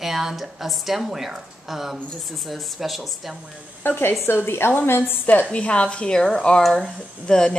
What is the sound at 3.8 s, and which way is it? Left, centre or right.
A woman's voice, left.